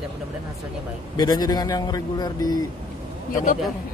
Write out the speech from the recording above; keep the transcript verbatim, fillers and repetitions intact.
Dan mudah-mudahan hasilnya baik. Bedanya dengan yang reguler di YouTube.